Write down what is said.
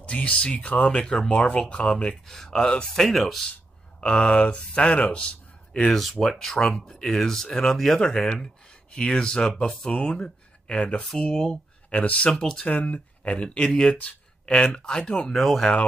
DC comic or Marvel comic, Thanos. Thanos is what Trump is. And on the other hand, he is a buffoon and a fool and a simpleton and an idiot. And I don't know how.